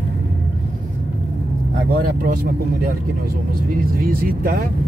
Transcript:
Agora a próxima comunidade que nós vamos visitar.